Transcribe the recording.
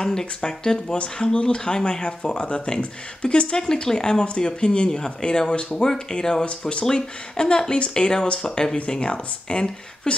Hadn't expected was how little time I have for other things. Because technically I'm of the opinion you have 8 hours for work, 8 hours for sleep, and that leaves 8 hours for everything else. And for